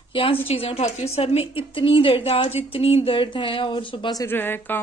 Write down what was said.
यहाँ से चीज़ें उठाती हूँ। सर में इतनी दर्द है आज, इतनी दर्द है, और सुबह से जो है काम।